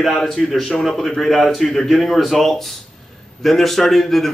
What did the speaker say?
Attitude, they're showing up with a great attitude, they're getting results. Then they're starting to